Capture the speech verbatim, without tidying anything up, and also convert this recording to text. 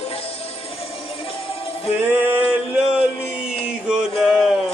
Θέλω λίγο να.